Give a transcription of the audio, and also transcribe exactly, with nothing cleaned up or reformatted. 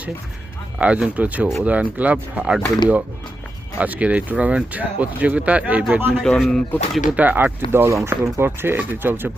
আয়োজন করেছে উদয়ন ক্লাব। আট দলীয় আজকের এই টুর্নামেন্ট প্রতিযোগিতা। এই ব্যাডমিন্টন প্রতিযোগিতায় আটটি দল অংশগ্রহণ করছে। এটি চলছে।